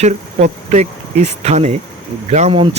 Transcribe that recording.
প্রত্যেক স্থানে গ্রাম অঞ্চল।